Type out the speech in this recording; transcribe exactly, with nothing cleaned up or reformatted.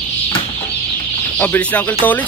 Ah, bilis na Uncle Tolits.